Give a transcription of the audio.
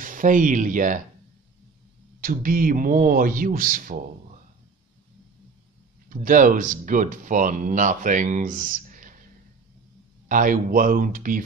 Failure to be more useful. Those good-for-nothings. I won't be